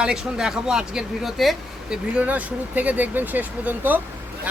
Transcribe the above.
Collection দেখাবো আজকের ভিডিওতে। তো ভিডিওটা শুরু থেকে দেখবেন শেষ পর্যন্ত।